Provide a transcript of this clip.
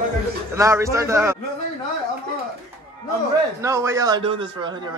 Nah, restart that. No, no, you're not. I'm red. No way y'all are doing this for 100.